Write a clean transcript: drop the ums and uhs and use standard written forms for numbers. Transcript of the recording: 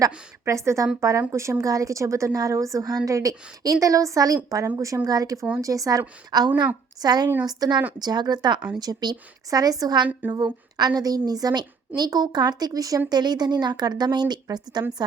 ప్రస్తుతం పరంకుశం గారికి చెబుతున్నారు సుహాన్ రెడ్డి. ఇంతలో సలీం పరంకుశం గారికి ఫోన్ చేశారు. అవునా, సరే నేను వస్తున్నాను, జాగ్రత్త అని చెప్పి, సరే సుహాన్, నువ్వు అన్నది నిజమే, నీకు కార్తీక్ విషయం తెలియదని నాకు అర్థమైంది. ప్రస్తుతం.